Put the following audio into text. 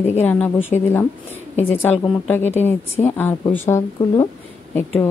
এদিকে রান্না বসিয়ে দিলাম। এই যে চাল কুমড়টা কেটে নিচ্ছি, আর পুঁই শাকগুলো একটু।